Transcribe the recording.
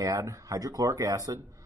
Add hydrochloric acid.